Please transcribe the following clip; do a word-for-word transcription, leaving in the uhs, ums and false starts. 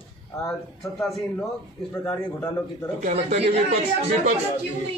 सत्तासीन लोग इस प्रकार के घोटालों की तरफ। तो क्या लगता है कि विपक्ष विपक्ष?